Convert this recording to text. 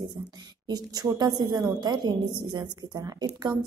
ये छोटा सीजन होता है रेनी सीजन की तरह। It comes.